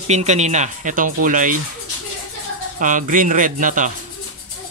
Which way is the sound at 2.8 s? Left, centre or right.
Right.